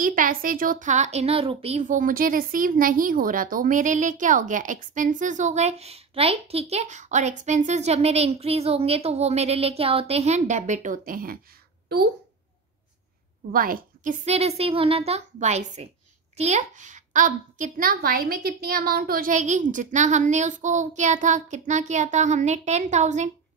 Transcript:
पैसे जो था इन अ रुपी वो मुझे रिसीव नहीं हो रहा, तो मेरे लिए क्या हो गया, एक्सपेंसेस हो गए, राइट, ठीक है। और एक्सपेंसेस जब मेरे इंक्रीज होंगे तो वो मेरे लिए क्या होते हैं, डेबिट होते हैं। टू वाई किससे रिसीव होना था, वाई से, क्लियर। अब कितना वाई में कितनी अमाउंट हो जाएगी, जितना हमने उसको किया था, कितना किया था हमने 10,000।